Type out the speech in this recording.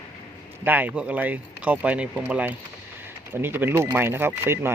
ได้พวกอะไรเข้าไปในพวงมาลัย วันนี้จะเป็นลูกใหม่นะครับฟิตหน่อย